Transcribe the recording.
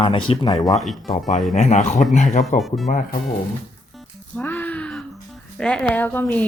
ในคลิปไหนวะอีกต่อไปในอนาคตนะครับ ขอบคุณมากครับผม ว้าว และแล้วก็มี